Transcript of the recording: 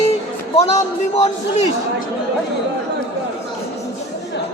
বনাম লিমন পুলিশ।